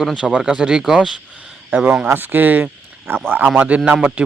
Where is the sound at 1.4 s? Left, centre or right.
Centre.